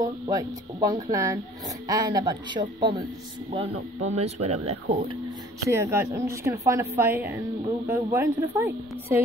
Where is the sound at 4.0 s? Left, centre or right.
Right.